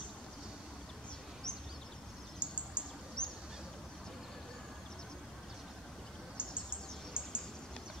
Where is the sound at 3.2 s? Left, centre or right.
Centre.